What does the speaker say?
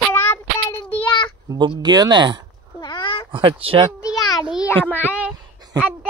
खराब कर दिया। बुग्गियों ने? अच्छा। हमारे।